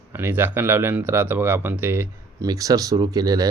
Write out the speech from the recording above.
आणि झाकण लावल्यानंतर आता बघा आपण ते मिक्सर सुरू केलेलं आहे.